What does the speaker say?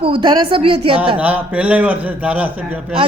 ધારાસભ્ય થયા હતા? પહેલી વર્ષે ધારાસભ્ય.